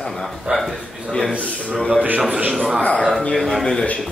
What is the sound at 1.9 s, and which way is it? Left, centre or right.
Speech, right.